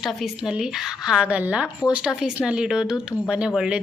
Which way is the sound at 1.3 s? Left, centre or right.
Right.